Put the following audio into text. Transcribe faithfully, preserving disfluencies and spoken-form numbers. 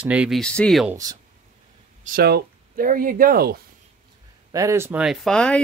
Navy SEALs. So there you go. That is my five.